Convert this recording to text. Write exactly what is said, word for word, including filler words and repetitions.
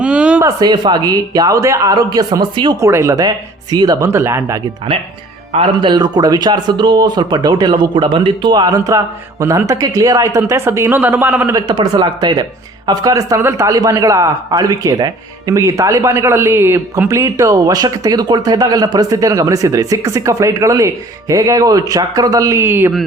ತುಂಬ ಸೇಫ್ ಆಗಿ ಯಾವುದೇ ಆರೋಗ್ಯ ಸಮಸ್ಯೆಯೂ ಕೂಡ ಇಲ್ಲದೆ ಸೀದಾ ಬಂದು ಲ್ಯಾಂಡ್ ಆಗಿದ್ದಾನೆ. ಆರಂಭದಲ್ಲಿ ಎಲ್ಲರೂ ಕೂಡ ವಿಚಾರಿಸಿದ್ರು, ಸ್ವಲ್ಪ ಡೌಟ್ ಎಲ್ಲವೂ ಕೂಡ ಬಂದಿತ್ತು. ಆ ನಂತರ ಒಂದು ಹಂತಕ್ಕೆ ಕ್ಲಿಯರ್ ಆಯ್ತಂತೆ. ಸದ್ಯ ಇನ್ನೊಂದು ಅನುಮಾನವನ್ನು ವ್ಯಕ್ತಪಡಿಸಲಾಗ್ತಾ ಇದೆ. ಅಫ್ಘಾನಿಸ್ತಾನದಲ್ಲಿ ತಾಲಿಬಾನಿಗಳ ಆಳ್ವಿಕೆ ಇದೆ. ನಿಮಗೆ ಈ ತಾಲಿಬಾನಿಗಳಲ್ಲಿ ಕಂಪ್ಲೀಟ್ ವಶಕ್ಕೆ ತೆಗೆದುಕೊಳ್ತಾ ಇದ್ದಾಗ ಅಲ್ಲಿನ ಪರಿಸ್ಥಿತಿಯನ್ನು ಗಮನಿಸಿದ್ರಿ. ಸಿಕ್ಕ ಸಿಕ್ಕ ಫ್ಲೈಟ್ಗಳಲ್ಲಿ ಹೇಗೆ ಹೇಗೋ ಚಕ್ರದಲ್ಲಿ.